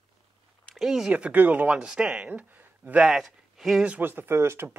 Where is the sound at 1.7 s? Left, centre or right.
Centre.